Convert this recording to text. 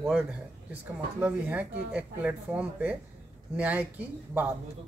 Word है जिसका मतलब ये है कि एक प्लेटफॉर्म पे न्याय की बात।